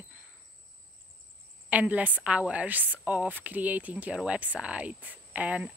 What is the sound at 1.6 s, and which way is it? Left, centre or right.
A woman's voice, right.